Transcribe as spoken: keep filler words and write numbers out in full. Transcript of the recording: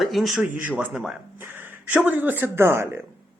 Іншої їжі у вас немає. Що буде відбуватися далі?